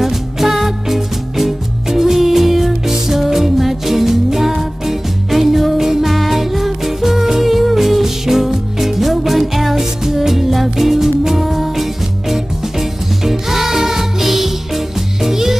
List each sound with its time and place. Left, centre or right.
0.0 s music: centre